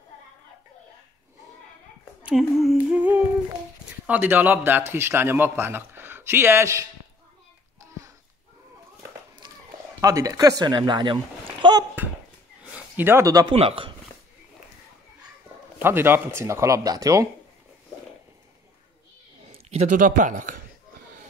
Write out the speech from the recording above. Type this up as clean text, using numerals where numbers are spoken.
Add ide a labdát, kislányom, apának. Siess! Add ide. Köszönöm, lányom. Hopp! Ide adod apunak? Add ide apucinak a labdát, jó? Ide adod apának?